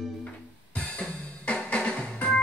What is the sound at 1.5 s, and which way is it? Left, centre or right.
Music, left.